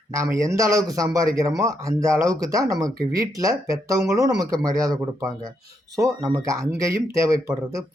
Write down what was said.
நாம் எந்த அளவுக்கு சம்பாதிக்கிறோமோ அந்த அளவுக்கு தான் நமக்கு வீட்டில் பெற்றவங்களும் நமக்கு மரியாதை கொடுப்பாங்க. ஸோ நமக்கு அங்கேயும் தேவைப்படுறது.